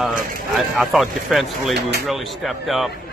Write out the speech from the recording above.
I thought defensively we really stepped up.